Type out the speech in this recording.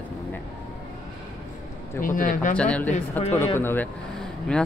ですもんね。ということで、各チャンネルで登録の上、皆